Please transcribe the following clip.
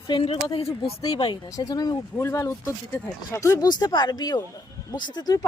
ফ্রেন্ডের কথা কিছু বুঝতেই পারি না, সেজন্য আমি ভুলভাল উত্তর দিতে থাকি। তুই বুঝতে পারবিও না, বুঝতে তুই।